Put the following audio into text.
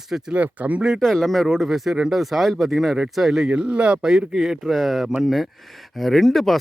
ஸ்ட்ரெச்சில் கம்ப்ளீட்டாக எல்லாமே road phase. ரெண்டாவது சாயில் பார்த்தீங்கன்னா ரெட் சாயில், எல்லா பயிருக்கும் ஏற்ற மண். ரெண்டு.